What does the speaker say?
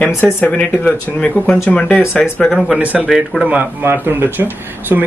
M size 780లో వచ్చింది మీకు. కొంచెం అంటే సైజ్ ప్రకారం కొన్నిసార్లు రేట్ కూడా మారుతుండొచ్చు. సో.